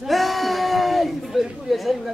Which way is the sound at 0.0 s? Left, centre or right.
Centre.